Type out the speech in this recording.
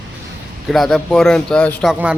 इकडं आता पोरांचा स्टॉक मार.